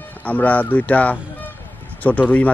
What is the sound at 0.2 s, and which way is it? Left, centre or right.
Speech, centre.